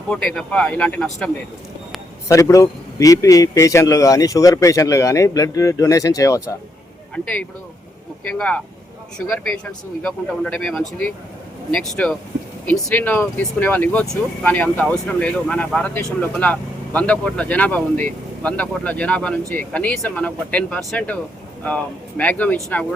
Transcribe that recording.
సపోర్టే తప్ప ఇలాంటి నష్టం లేదు. సార్, ఇప్పుడు బీపీ పేషెంట్లు కానీ షుగర్ పేషెంట్లు కానీ బ్లడ్ డొనేషన్ చేయవచ్చా? అంటే ఇప్పుడు ముఖ్యంగా షుగర్ పేషెంట్స్ ఇవ్వకుండా ఉండడమే మంచిది. నెక్స్ట్ ఇన్సులిన్ తీసుకునే వాళ్ళు ఇవ్వచ్చు, కానీ అంత అవసరం లేదు. మన భారతదేశం లోపల 100 కోట్ల జనాభా ఉంది. 100 కోట్ల జనాభా నుంచి కనీసం మనం ఒక 10% మ్యాక్సిమం ఇచ్చినా కూడా.